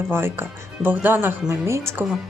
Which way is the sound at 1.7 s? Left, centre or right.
Right.